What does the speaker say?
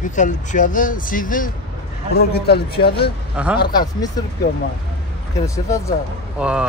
Ko'tarilib tushadi, siydi, birov ko'tarilib tushadi. Orqasi мясорубка bor. Kirishi toza.